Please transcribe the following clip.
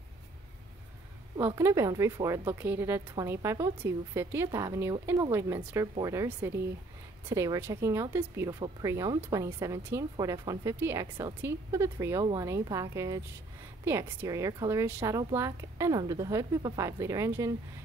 Welcome to Boundary Ford, located at 2502 50th Avenue in the Lloydminster Border City. Today we're checking out this beautiful pre-owned 2017 Ford F-150 XLT with a 301A package. The exterior color is shadow black, and under the hood we have a 5-liter engine.